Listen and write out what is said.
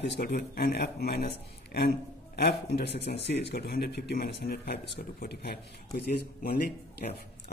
Is equal to NF minus NF intersection C is equal to 150 minus 105 is equal to 45, which is only F.